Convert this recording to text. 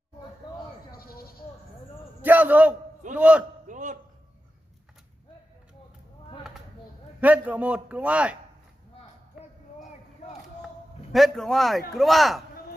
Treo xuống, cửa 1. Hết cửa 1, cửa ngoài. Hết cửa ngoài, cửa 3.